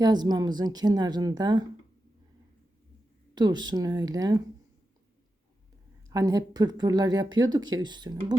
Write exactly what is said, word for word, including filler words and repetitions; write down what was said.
Yazmamızın kenarında dursun öyle. Hani hep pırpırlar yapıyorduk ya üstüne.